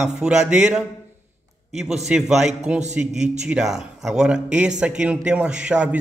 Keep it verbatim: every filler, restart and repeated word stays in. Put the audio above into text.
Furadeira e você vai conseguir tirar. Agora, esse aqui não tem uma chave.